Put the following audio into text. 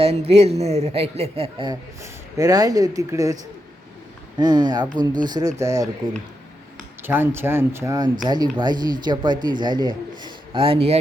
आणि बेलणं राहिलं राहिलं तिकडंच. आपण दुसरं तयार करू. छान छान छान झाली भाजी, चपाती झाल्या आणि ह्या.